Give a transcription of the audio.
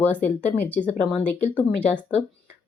असेल तर मिरचीचं प्रमाण देखील तुम्ही जास्त.